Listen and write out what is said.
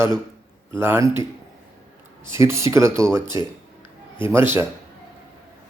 లాంటి శీర్షికలతో వచ్చే విమర్శ.